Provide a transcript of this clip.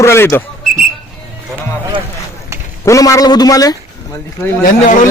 राहिले इथं? कोण मारलं भाऊ तुम्हाला? यांनी.